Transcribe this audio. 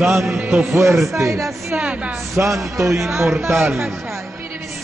Santo fuerte, Santo inmortal.